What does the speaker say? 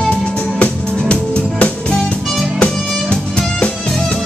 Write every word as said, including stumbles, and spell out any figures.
(no speech)